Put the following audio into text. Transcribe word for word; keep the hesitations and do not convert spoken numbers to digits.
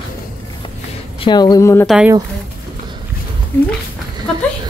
Siya, uwi muna tayo. Katay.